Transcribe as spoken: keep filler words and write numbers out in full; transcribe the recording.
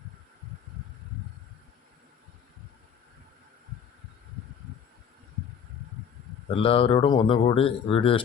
എല്ലാവരോടും ഒന്നുകൂടി വീഡിയോ.